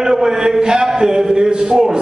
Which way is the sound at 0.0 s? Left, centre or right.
Centre.